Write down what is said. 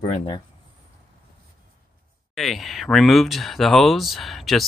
In there. Okay, removed the hose, just